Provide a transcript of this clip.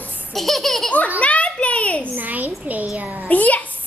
Oh, 9 players. 9 players. Yes.